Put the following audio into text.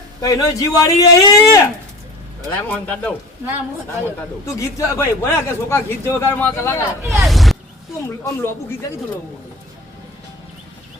કઈનો જીવ વાળી રહી. લે, હું હંતાડ દઉં. ના, હું ના, હું હંતાડ દઉં. તું ગીત ભાઈ બોલા કે છોકરા ગીત જેવો માં કલાકાર. તું આમ લોબુ ગીત ગાઈ, તું લોબુ.